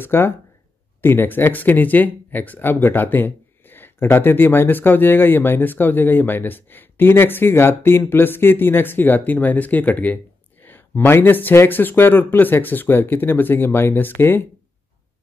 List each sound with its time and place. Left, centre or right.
0.0 s speech: left